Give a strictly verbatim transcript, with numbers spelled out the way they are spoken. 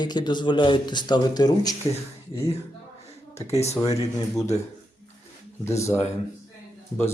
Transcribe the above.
Які дозволяють ставити ручки, і такий своєрідний буде дизайн. Без